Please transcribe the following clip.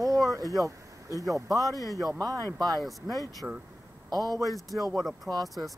More in your body and your mind by its nature always deal with a process.